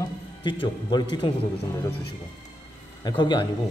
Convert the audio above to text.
뒤쪽 머리 뒤통수로도 좀 내려주시고. 아니 거기 아니고.